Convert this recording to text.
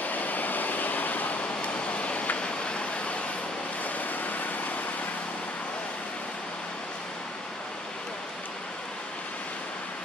(no speech)